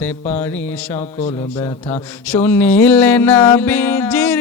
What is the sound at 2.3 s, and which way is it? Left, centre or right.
Music, centre.